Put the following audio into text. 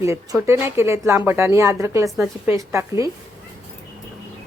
छोटे नाही केलेत, लांबट. आणि अद्रक लसणाची पेस्ट टाकली.